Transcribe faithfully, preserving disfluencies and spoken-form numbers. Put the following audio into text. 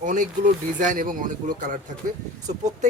অনেকগুলো ডিজাইন এবং অনেকগুলো কালার থাকবে। সো প্রত্যেক।